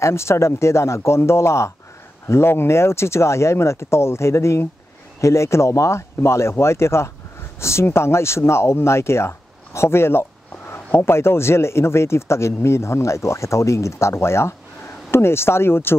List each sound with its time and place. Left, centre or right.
0.0 s speech: left